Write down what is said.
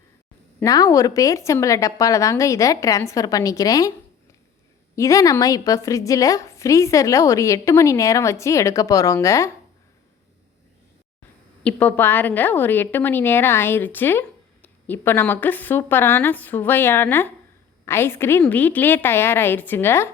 நான் ஒரு பேர்ச்சம்பள டப்பாவில் தாங்க இதை ட்ரான்ஸ்ஃபர் பண்ணிக்கிறேன். இதை நம்ம இப்போ ஃப்ரிட்ஜில் ஃப்ரீசரில் ஒரு 8 மணி நேரம் வச்சு எடுக்க போகிறோங்க. இப்போ பாருங்கள், ஒரு 8 மணி நேரம் ஆயிடுச்சு. இப்போ நமக்கு சூப்பரான சுவையான ஐஸ்கிரீம் வீட்டிலே தயாராகிருச்சுங்க.